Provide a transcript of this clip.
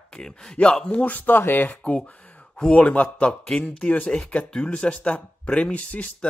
Ja Musta hehku, huolimatta kenties ehkä tylsästä premissistä,